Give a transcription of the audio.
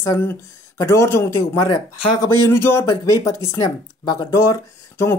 San kador jong te umarep ha ka bayanu jor ba be pat kisnem ba kador jong.